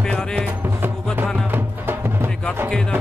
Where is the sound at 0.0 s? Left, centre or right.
Centre.